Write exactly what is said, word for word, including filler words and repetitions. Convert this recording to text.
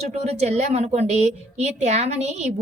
చుట్టూరు జల్లామనుకోండి, ఈ తేమని ఈ.